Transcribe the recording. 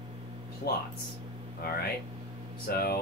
plots. All right, so